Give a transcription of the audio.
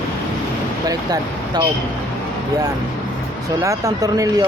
Baliktad, taob. Yan. So lahat ng tornilyo.